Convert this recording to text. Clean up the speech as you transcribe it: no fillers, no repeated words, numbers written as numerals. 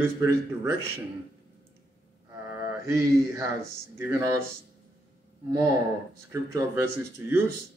Spirit's direction, He has given us more scripture verses to use.